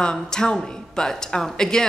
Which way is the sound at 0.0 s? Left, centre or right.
Centre.